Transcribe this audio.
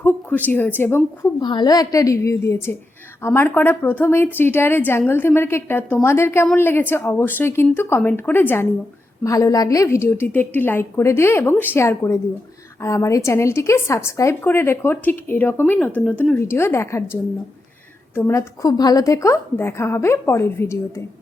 খুব খুশি হয়েছে এবং খুব ভালো একটা রিভিউ দিয়েছে। আমার করা প্রথম এই 3 টায়ারের জাঙ্গল থিমের কেকটা তোমাদের কেমন লেগেছে অবশ্যই কিন্তু কমেন্ট করে জানিও। ভালো লাগলে ভিডিওটিতে একটি লাইক করে দিও এবং শেয়ার করে দিও। আর আমার এই চ্যানেলটিকে সাবস্ক্রাইব করে রেখো ঠিক এরকমই নতুন নতুন ভিডিও দেখার জন্য। তোমরা খুব ভালো থেকো, দেখা হবে পরের ভিডিওতে।